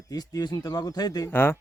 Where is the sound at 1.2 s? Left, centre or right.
Left.